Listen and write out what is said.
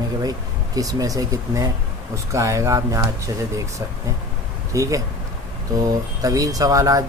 कि भाई किस में से कितने उसका आएगा, आप यहाँ अच्छे से देख सकते हैं। ठीक है, तो तवील सवालात।